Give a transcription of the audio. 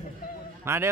มาเด้อ